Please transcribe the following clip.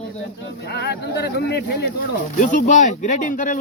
યુસુફભાઈ, grading કરેલું.